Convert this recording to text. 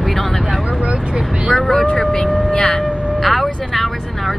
We don't live there. We're road tripping. We're road tripping, yeah. Hours and hours and hours.